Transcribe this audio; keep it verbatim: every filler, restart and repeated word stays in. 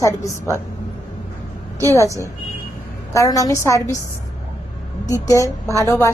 Service পাবে, ঠিক আছে? কারণ আমি সার্ভিস দিতে ভালোবাসি।